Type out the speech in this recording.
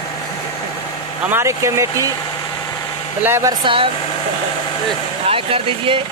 हमारे committee driver साहब हाय कर दीजिए।